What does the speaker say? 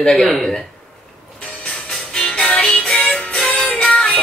だけなんでね。